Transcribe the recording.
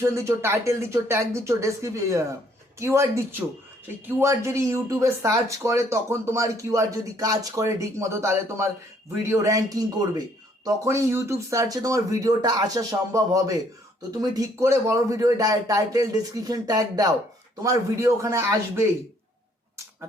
দিচ্ছ, টাইটেল দিচ্ছ, ট্যাগ দিচ্ছ, কিওয়ার্ড দিচ্ছ, সেই কিওয়ার্ড যদি ইউটিউবে সার্চ করে, তখন তোমার কিওয়ার্ড যদি কাজ করে ঠিক মতো, তাহলে তোমার ভিডিও র্যাঙ্কিং করবে, তখনই ইউটিউব সার্চে তোমার ভিডিওটা আসা সম্ভব হবে। তো তুমি ঠিক করে বড় video title, description, tag দাও, তোমার ভিডিও ওখানে আসবেই।